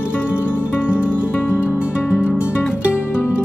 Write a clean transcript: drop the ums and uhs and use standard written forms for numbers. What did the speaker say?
(no speech)